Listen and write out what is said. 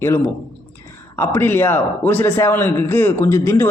எழும்பும். அப்படி இல்லையா ஒரு சில சேவலுங்களுக்கு கொஞ்சம் திண்டு.